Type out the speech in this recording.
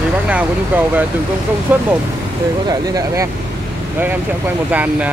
Thì bác nào có nhu cầu về từng công suất một thì có thể liên hệ với em. Đây em sẽ quay một dàn.